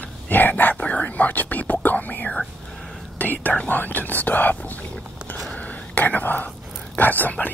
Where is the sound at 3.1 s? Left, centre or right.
Left.